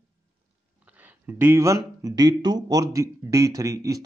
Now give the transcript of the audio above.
D1, D2 और D3 इस।